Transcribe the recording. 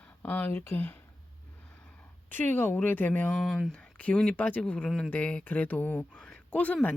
아, 이렇게 추위가 오래되면 기운이 빠지고 그러는데 그래도 꽃은